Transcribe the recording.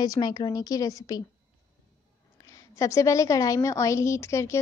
Veg macaroni की recipe. सबसे पहले कढ़ाई में ऑयल हीट करके।